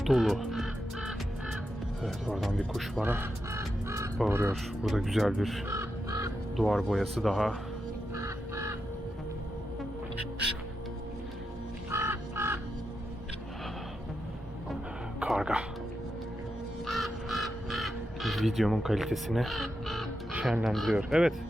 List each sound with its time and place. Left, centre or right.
0.0 s speech: centre
2.3 s speech: centre
3.0 s speech: right
3.6 s music: right
4.3 s speech: right
4.9 s speech: centre
5.6 s crow: right
6.6 s speech: centre
8.1 s bird: right
11.9 s crow: right
15.3 s music: centre
16.8 s crow: centre
20.4 s speech: centre